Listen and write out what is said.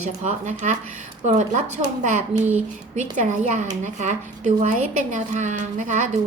เฉพาะนะคะ โปรดรับชมแบบมีวิจารณญาณนะคะ ดูไว้เป็นแนวทางนะคะดู